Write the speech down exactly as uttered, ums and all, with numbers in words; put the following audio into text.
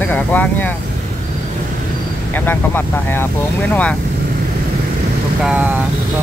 Tất cả các bác nha. Em đang có mặt tại phố Nguyễn Hoàng, thuộc phường.